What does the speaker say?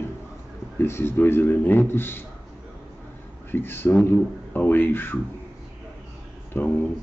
Esses dois elementos fixando ao eixo. Então,